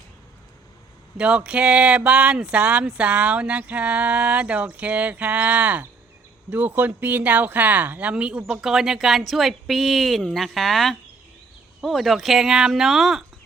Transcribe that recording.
ดอกแคบ้านสามสาวนะคะ ดอกแคค่ะ ดูคนปีนเอาค่ะ เรามีอุปกรณ์ในการช่วยปีนนะคะ โอ้ ดอกแคงามเนาะ